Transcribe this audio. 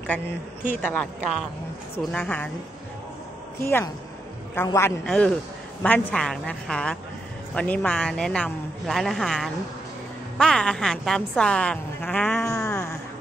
กันที่ตลาดกลางศูนย์อาหาร เที่ยง กลางวัน บ้านฉางนะคะ วันนี้มาแนะนำร้านอาหาร ป้าอาหารตามสั่ง